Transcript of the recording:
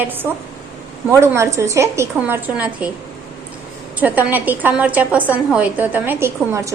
શું મોડું મરચું છે, તીખું મરચું નથી. જો તમને તીખા મરચાં પસંદ હોય તો તમે તીખું મરચું.